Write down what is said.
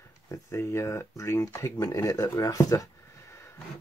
With the green pigment in it that we're after.